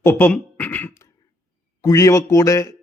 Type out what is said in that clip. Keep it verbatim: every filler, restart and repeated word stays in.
ഒപ്പം കുഴിയവക്കോട്.